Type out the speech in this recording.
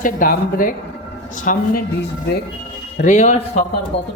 Drum brake, সামনে disc brake, rear সকার কত।